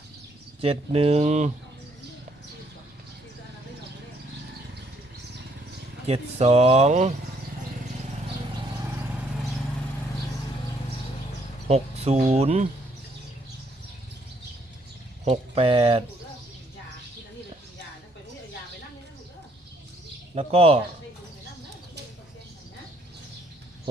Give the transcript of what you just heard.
71 72 60 68 แล้วก็